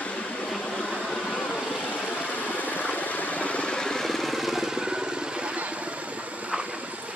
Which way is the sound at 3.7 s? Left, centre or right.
Centre.